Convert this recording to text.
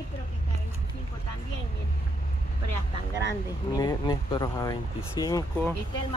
Pero que está a 25 también, miren. Pero ya están grandes, miren. Nísperos a 25. Este es el